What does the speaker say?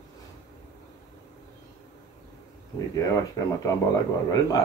Miguel, acho que vai matar uma bola agora. Agora ele mata.